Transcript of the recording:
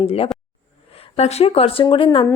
പക്ഷേ കുറച്ചും കൂടി നന്നായി.